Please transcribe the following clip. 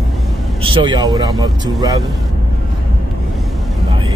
Show y'all what I'm up to, rather. I'm out here.